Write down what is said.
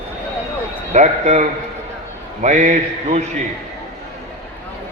Doctor Mahesh Joshi.